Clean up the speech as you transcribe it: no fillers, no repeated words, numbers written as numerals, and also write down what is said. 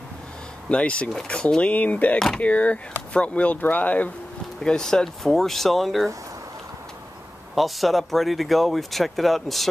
Nice and clean back here. Front wheel drive. Like I said, 4-cylinder. All set up, ready to go. We've checked it out in